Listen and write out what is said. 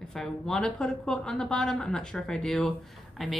If I want to put a quote on the bottom, I'm not sure if I do. I may.